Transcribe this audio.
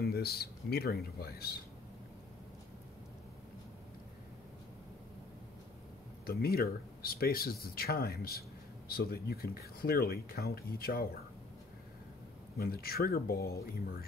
This metering device. The meter spaces the chimes so that you can clearly count each hour. When the trigger ball emerges,